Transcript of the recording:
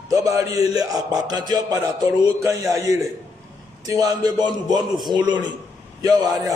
Tó bá rí ilé àpà kan tí ó padà tọrọ owó kẹ́yìn ayé rẹ̀, tí wọ́n á ń gbé bọ́ńdù bọ́ńdù fún olórin, yóò wá ní.